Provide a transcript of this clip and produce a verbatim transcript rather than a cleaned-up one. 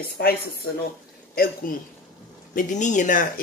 Spices no agu mu. Mede ne nyinaa.